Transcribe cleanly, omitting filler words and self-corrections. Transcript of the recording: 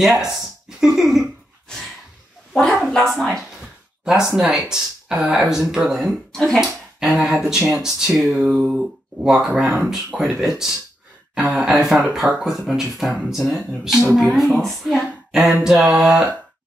Yes. What happened last night? Last night, I was in Berlin. Okay. And I had the chance to walk around quite a bit. And I found a park with a bunch of fountains in it, and it was so beautiful. Yeah. And